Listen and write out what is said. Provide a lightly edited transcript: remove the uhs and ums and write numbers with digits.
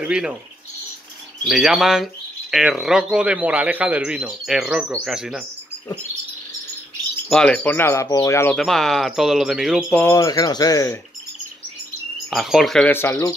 Vino. Le llaman el Roco de Moraleja del Vino. El Roco, casi nada. Vale, pues nada, pues a los demás, a todos los de mi grupo, es que no sé. A Jorge de San.